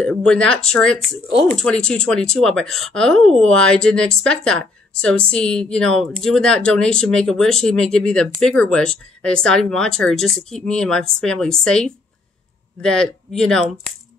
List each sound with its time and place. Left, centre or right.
0.0 s speech: centre